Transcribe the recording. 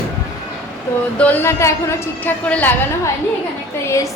তো দোলনাটা এখনও ঠিকঠাক করে লাগানো হয়নি, এখানে একটা এস।